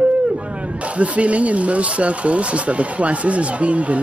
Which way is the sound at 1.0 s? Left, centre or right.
Right.